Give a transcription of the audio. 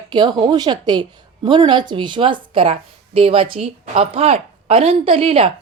शक्य होऊ शकते. म्हणूनच विश्वास करा. देवाची अफाट अनंत लीला.